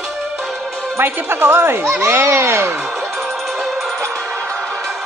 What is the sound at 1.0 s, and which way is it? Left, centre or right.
Speech, right.